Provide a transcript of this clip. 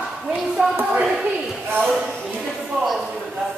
Wings don't go in the key. Alex, when you get the ball, you get that.